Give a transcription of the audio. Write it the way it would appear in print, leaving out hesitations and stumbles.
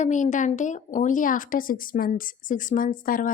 ఏంటంటే only after 6 months, 6 months తర్వాత.